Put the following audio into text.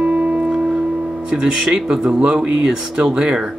See, the shape of the low E is still there.